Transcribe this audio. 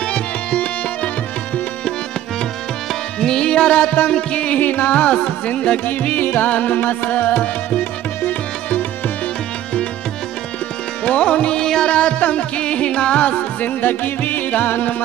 نی ہراتم کہ ہناس زندگی ویران مس۔ او نی ہراتم کہ ہناس زندگی ویران۔